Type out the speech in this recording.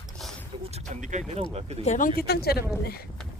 저 우측 잔디까지 내려온 것 같거든. 대방 뒷땅 때려버렸네.